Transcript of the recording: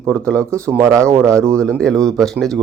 பொறுத்தளவுக்கு சுமாராக ஒரு 60லேருந்து 70%